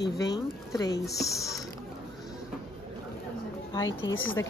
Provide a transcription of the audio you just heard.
E vem 3. Ai, tem esses daqui.